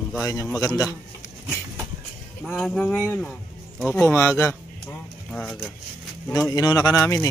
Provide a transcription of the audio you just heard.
Bahay niyang maganda. Maaga ngayon ah. Opo, maaga. Maaga. Inuna ka namin eh.